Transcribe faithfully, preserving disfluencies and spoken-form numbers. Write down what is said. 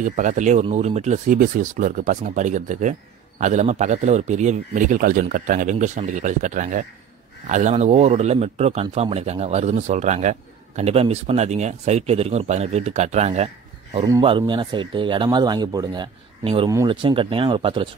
இதுக்கு பக்கத்துலேயே ஒரு நூறு மீட்டரில் சிபிஎஸ்சி ஸ்கூல் இருக்குது பசங்க படிக்கிறதுக்கு. அது இல்லாமல் பக்கத்தில் ஒரு பெரிய மெடிக்கல் காலேஜ் ஒன்று கட்டுறாங்க, வெங்கடேஸ்வரா மெடிக்கல் காலேஜ் கட்டுறாங்க. அது இல்லாமல் அந்த ஓவர் ரோடில் மெட்ரோ கன்ஃபார்ம் பண்ணியிருக்காங்க, வருதுன்னு சொல்கிறாங்க. கண்டிப்பாக மிஸ் பண்ணாதீங்க. சைட்டில் இது வரைக்கும் ஒரு பதினெட்டு வீட்டு கட்டுறாங்க. ரொம்ப அருமையான சைட்டு. இடமாவது வாங்கி போடுங்க. நீங்கள் ஒரு மூணு லட்சம் கட்டினீங்கன்னா ஒரு பத்து லட்சம்.